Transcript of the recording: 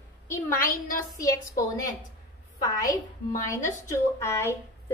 I-minus si exponent. 5 minus 2 ay